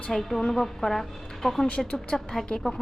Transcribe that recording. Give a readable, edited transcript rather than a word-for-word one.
একটু অনুভব করা, কখন সে চুপচাপ থাকে, কখন।